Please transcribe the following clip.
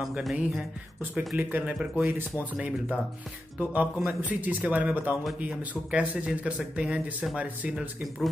का नहीं है, उस पर क्लिक करने पर कोई रिस्पॉन्स नहीं मिलता। तो आपको मैं उसी चीज़ के बारे में बताऊंगा कि हम इसको कैसे चेंज कर सकते हैं जिससे हमारे सिग्नल्स इंप्रूव।